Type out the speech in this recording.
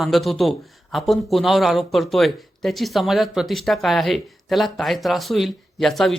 सांगत होतो. आपण कोणावर आरोप करतोय, त्याची समाजात प्रतिष्ठा काय आहे, त्याला काय त्रास होईल याचा.